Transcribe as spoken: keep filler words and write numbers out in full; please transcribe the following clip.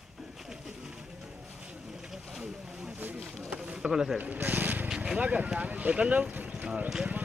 Sir. ఎక్కడ?